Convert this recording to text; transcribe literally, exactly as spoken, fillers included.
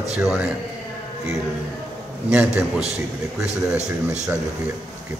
Il, niente è impossibile, questo deve essere il messaggio che, che